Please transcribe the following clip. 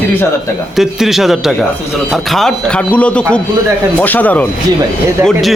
30,000 টাকা। 33,000 টাকা। আর খাটগুলো তো খুব খাটগুলো দেখেন। অসাধারণ। জি ভাই, এই দেখেন।